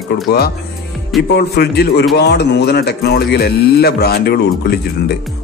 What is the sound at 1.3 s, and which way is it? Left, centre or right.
A man's voice, left.